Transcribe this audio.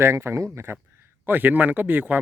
ดงฝั่งนู้นนะครับ ก็เห็นมันก็มีความ